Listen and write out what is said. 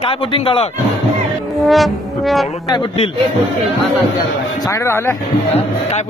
काय पुटीन कडक काय फुटतील सांग रे राहिल्या काय.